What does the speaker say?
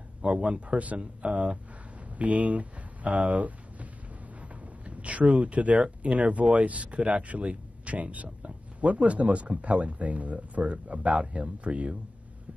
Or one person being true to their inner voice could actually change something. What was the most compelling thing about him for you?